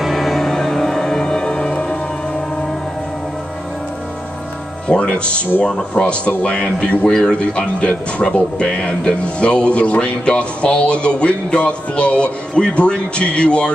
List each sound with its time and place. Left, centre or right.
0.0 s music: centre; by 2.0 s left
4.8 s speech: left